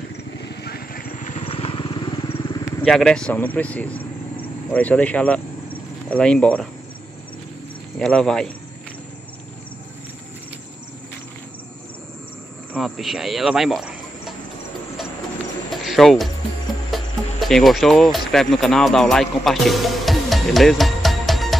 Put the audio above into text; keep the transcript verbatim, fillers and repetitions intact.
De agressão, não precisa. Agora é só deixar ela, ela ir embora. E ela vai. Pronto, bichinho, aí ela vai embora. Show! Quem gostou, se inscreve no canal, dá o like, compartilha. Beleza?